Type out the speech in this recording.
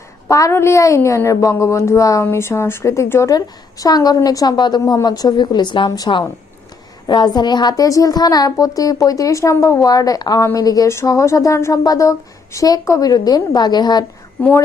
পারুলিয়া ইউনিয়নের বঙ্গবন্ধু আওয়ামী সাংস্কৃতিক জোটের সাংগঠনিক সম্পাদক মোহাম্মদ শফিকুল ইসলাম শাওন। রাজধানীর হাতিরঝিল থানার 35 নম্বর ওয়ার্ড আওয়ামী লীগের সহ সাধারণ সম্পাদক শেখ কবির উদ্দিন, বাগেরহাট মোড়।